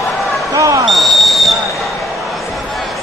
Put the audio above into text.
Time.